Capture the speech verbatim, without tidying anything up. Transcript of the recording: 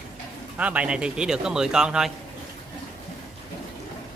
Đó, bầy này thì chỉ được có mười con thôi.